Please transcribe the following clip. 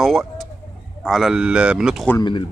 اهوت على بندخل من.